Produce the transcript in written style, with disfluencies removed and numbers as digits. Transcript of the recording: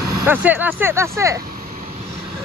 That's it, that's it, that's it.